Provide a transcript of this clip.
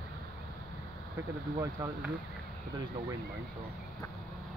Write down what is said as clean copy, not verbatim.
Quicker to do what I tell it to do, but there is no wind, mind, so.